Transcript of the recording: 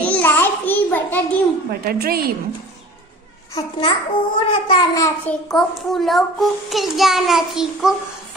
Life is but a dream. But a dream. हंसना और हंसाना सीखो, फूलों को खिल जाना सीखो।